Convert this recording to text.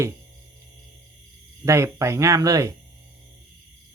ได้ไปงามเลย